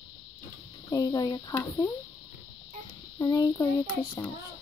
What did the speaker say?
There you go, your coffee. And there you go, your two sandwiches.